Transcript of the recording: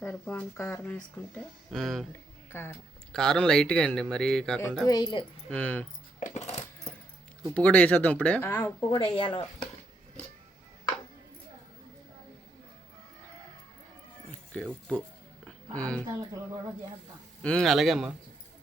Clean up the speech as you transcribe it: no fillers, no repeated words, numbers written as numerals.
సరిపోని కారం వేసుకుంటే కారం. కారం లైట్గా అండి, మరీ కాకుండా. ఎక్కువ వేయలేదు. ఉప్పు కూడా వేసేద్దాం ఇప్పుడే. ఉప్పు కూడా వేయాలి. ఓకే, ఉప్పు. తలకలు కూడా చేద్దాం. అలాగే అమ్మా.